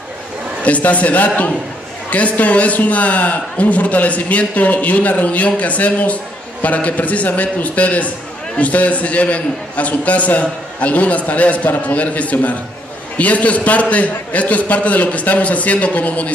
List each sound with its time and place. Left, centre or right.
0.7 s a man's voice: left